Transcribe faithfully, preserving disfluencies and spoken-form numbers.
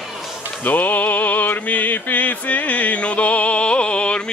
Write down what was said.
Dormi pizzino, dormi.